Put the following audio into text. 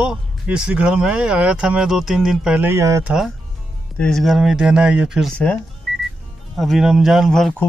इस घर में आया था मैं, 2-3 दिन पहले ही आया था, तो इस घर में ही देना है ये फिर से। अभी रमज़ान भर खूब।